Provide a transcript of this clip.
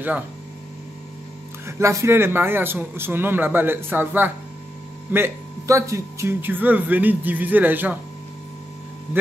Gens. La fille, elle est mariée à son homme là-bas, ça va. Mais toi, tu veux venir diviser les gens.